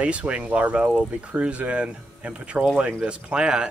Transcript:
Lacewing larvae will be cruising and patrolling this plant.